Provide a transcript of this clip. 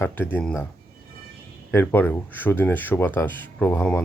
7টি দিন না। এরপরেও সুদিনের সুবাতাস প্রবাহমান।